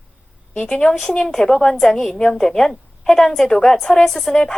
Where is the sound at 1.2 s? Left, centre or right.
Centre.